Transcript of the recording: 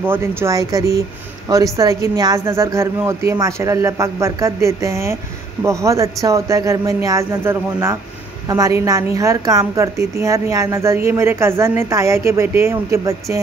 बहुत इंजॉय करी। और इस तरह की न्याज़ नज़र घर में होती है, माशाअल्लाह अल्लाह पाक बरकत देते हैं। बहुत अच्छा होता है घर में न्याज़ नज़र होना। हमारी नानी हर काम करती थी, हर न्याज़ नज़र। ये मेरे कज़न ने, ताया के बेटे हैं, उनके बच्चे हैं।